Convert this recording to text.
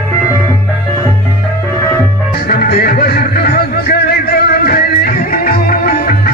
தேவருக்கு மக்களை தான் தெரியும்.